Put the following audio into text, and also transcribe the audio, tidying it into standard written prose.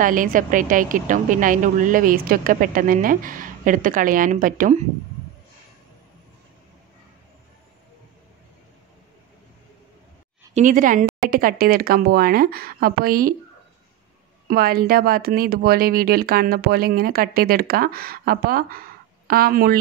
തലയും സെപ്പറേറ്റായി കിട്ടും. പിന്നെ അതിന്റെ ഉള്ളിലെ വേസ്റ്റൊക്കെ പെട്ടെന്ന് തന്നെ എടുത്ത് കളയാനും പറ്റും. ഇനി ഇത് രണ്ടായിട്ട് കട്ട് ചെയ്തെടുക്കാൻ പോവാണ്. അപ്പോൾ ഈ വാലിന്റെ ഭാഗത്തുനിന്ന് ഇതുപോലെ വീഡിയോയിൽ കാണുന്ന പോലെ ഇങ്ങനെ കട്ട് ചെയ്തെടുക്കുക. അപ്പോൾ ആ മുള്ള്.